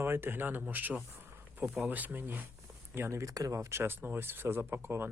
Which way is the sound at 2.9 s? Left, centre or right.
Right.